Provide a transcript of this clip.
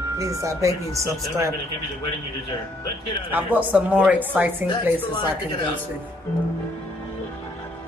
Please, I beg you, subscribe. Gonna give you the wedding you deserve. Let's get out of here. I've got some more exciting places I can go to.